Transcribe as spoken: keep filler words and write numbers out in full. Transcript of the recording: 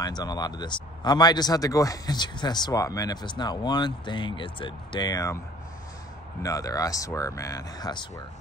On a lot of this. I might just have to go ahead and do that swap, man. If it's not one thing, it's a damn another. I swear, man. I swear.